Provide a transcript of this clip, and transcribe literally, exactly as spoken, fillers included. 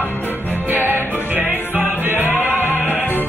Nie mów sobie.